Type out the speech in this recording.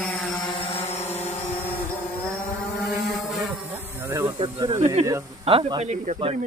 అదే వస్తుంది సార్, మనం ఏం చేయాలి?